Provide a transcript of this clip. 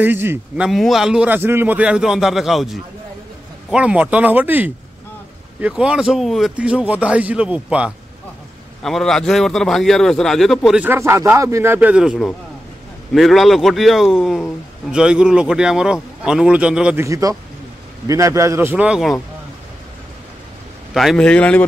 ହେଇଛି ନା ମୁଁ ଆଲୁଅରେ ଆସିଲି ବୋଲି ମୋତେ ୟା ଭିତରେ ଅନ୍ଧାର ଦେଖାଯାଉଛି? କ'ଣ ମଟନ ହବଟି? ଇଏ କ'ଣ ସବୁ ଏତିକି ସବୁ ଗଦା ହେଇଛି ଲୋ ବୋପା। ଆମର ରାଜୁ ଭାଇ ବର୍ତ୍ତମାନ ଭାଙ୍ଗିବାର ବ୍ୟସ୍ତ। ରାଜୁ ଭାଇ ତ ପରିଷ୍କାର ସାଧା, ବିନା ପିଆଜ ରସୁଣ, ନିରୁଳା ଲୋକଟି ଆଉ ଜୟଗୁରୁ ଲୋକଟି ଆମର, ଅନୁଗୁଳ ଚନ୍ଦ୍ରଙ୍କ ଦୀକ୍ଷିତ, ବିନା ପିଆଜ ରସୁଣ। ଆଉ କ'ଣ ଟାଇମ୍ ହେଇଗଲାଣି।